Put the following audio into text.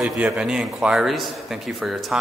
If you have any inquiries. Thank you for your time.